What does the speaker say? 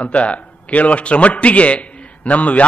ಅಂತ ಕೇಳುವಷ್ಟರ ಮಟ್ಟಿಗೆ ನಮ್ಮ.